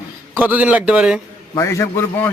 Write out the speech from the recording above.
কতদিন লাগতে পারে? ভাই, এইসব গরু বয়স।